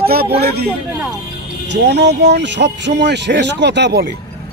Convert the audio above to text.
কথা বলে দিই, জনগণ সবসময় শেষ কথা বলে।